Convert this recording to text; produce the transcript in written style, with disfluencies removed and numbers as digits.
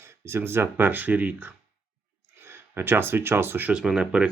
81 рік. Час від часу щось мене.